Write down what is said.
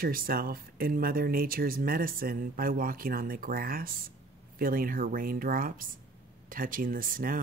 Yourself in Mother Nature's medicine by walking on the grass, feeling her raindrops, touching the snow.